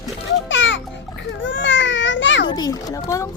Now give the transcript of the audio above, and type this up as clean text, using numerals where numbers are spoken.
ตั้งแต่คือมาแล้ว ดูดิ แล้วก็ต้อง